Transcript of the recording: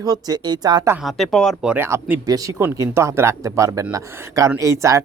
হচ্ছে এই চাটা হাতে পাওয়ার পরে আপনি বেশিক্ষণ কিন্তু হাতে রাখতে পারবেন না, কারণ এই চা।